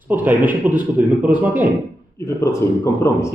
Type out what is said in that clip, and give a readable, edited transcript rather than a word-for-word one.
Spotkajmy się, podyskutujmy, porozmawiajmy. I wypracujmy kompromis.